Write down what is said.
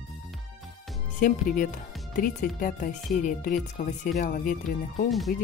Всем привет! 35-я серия турецкого сериала «Ветреный холм» выйдет.